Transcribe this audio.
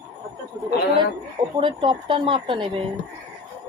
ওপরের টপটার মাপটা নেবে।